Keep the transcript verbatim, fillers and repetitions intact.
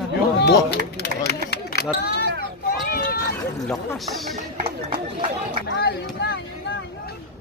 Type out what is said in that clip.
Bo. Lakas.